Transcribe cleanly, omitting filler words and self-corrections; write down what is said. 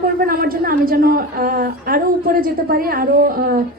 করবেন আমার জন্য, আমি যেন আরও উপরে যেতে পারি, আরও।